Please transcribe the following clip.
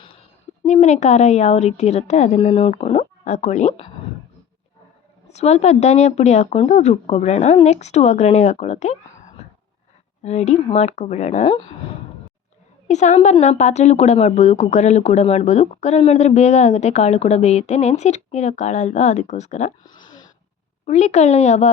ನಿಮ್ಮನೆ ಖಾರ ಯಾವ ರೀತಿ ಇರುತ್ತೆ ಅದನ್ನು ನೋಡಿಕೊಂಡು ಹಾಕ್ಕೊಳ್ಳಿ. ಸ್ವಲ್ಪ ಧನಿಯಾ ಪುಡಿ ಹಾಕ್ಕೊಂಡು ರುಬ್ಕೊಬಿಡೋಣ. ನೆಕ್ಸ್ಟ್ ಒಗ್ಗರಣೆಗೆ ಹಾಕ್ಕೊಳ್ಳೋಕ್ಕೆ ರೆಡಿ ಮಾಡ್ಕೊಬಿಡೋಣ. ಈ ಸಾಂಬಾರನ್ನ ಪಾತ್ರೆಯಲ್ಲೂ ಕೂಡ ಮಾಡ್ಬೋದು, ಕುಕ್ಕರಲ್ಲೂ ಕೂಡ ಮಾಡ್ಬೋದು. ಕುಕ್ಕರಲ್ಲಿ ಮಾಡಿದ್ರೆ ಬೇಗ ಆಗುತ್ತೆ, ಕಾಳು ಕೂಡ ಬೇಯುತ್ತೆ. ನೆನೆಸಿಟ್ಟಿರೋ ಕಾಳಲ್ವ, ಅದಕ್ಕೋಸ್ಕರ. ಹುರುಳಿಕಾಳನ್ನ ಯಾವಾಗ.